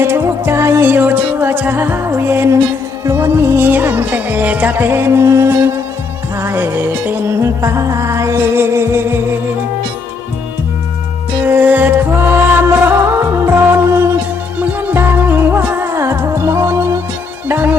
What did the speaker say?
ทุกข์ใจอยู่ชั่วเช้าเย็น ล้วนมีอันแต่จะเป็น ให้เป็นไป เกิดความร้อนรน เหมือนดังว่าถูกมนต์ดัง